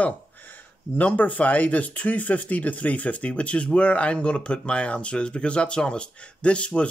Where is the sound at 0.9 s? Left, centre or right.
Left.